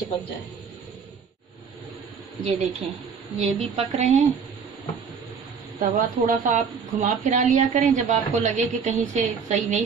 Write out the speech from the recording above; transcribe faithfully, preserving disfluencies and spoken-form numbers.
चिपक जाए। ये देखें, ये भी पक रहे हैं। तवा थोड़ा सा आप घुमा फिरा लिया करें जब आपको लगे कि कहीं से सही नहीं।